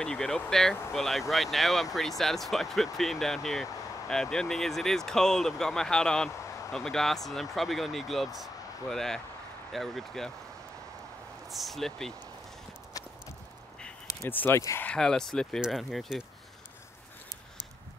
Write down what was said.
When you get up there, but like right now I'm pretty satisfied with being down here. The only thing is it is cold. I've got my hat on, got my glasses. I'm probably gonna need gloves, but yeah, we're good to go. It's slippy. It's like hella slippy around here too.